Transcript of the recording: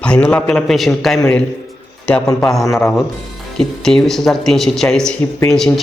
Final आपल्याला pension काय मिळेल ते आपण पाहणार आहोत की 23,340 ही पेन्शनची.